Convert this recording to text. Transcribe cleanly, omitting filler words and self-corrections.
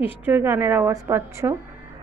নিশ্চয়ই গানের আওয়াজ পাচ্ছ।